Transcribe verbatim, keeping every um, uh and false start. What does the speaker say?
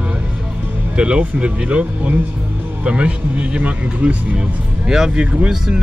Der laufende Vlog und da möchten wir jemanden grüßen jetzt. Ja, wir grüßen.